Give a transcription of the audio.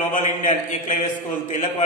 Global Indian Eklavya School, Tilakwadi.